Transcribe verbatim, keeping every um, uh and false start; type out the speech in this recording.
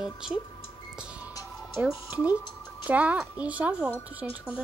Eu clicar e já volto, gente, quando